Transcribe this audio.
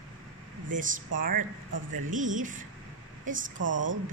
This part of the leaf is called